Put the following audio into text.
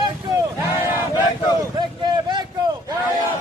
ಬೇಕೇ ಬೇಕು.